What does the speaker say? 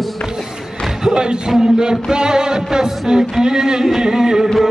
ہاے چھُم نہٕ تسکیٖن۔